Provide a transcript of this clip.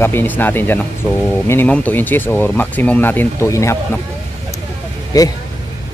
Finish natin dyan, no? So minimum 2 inches or maximum natin 2.5, no? Okay.